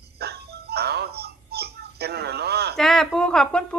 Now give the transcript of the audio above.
เอาแค่นั้นน่ะเนาะ จ้า ปู่ ขอบคุณป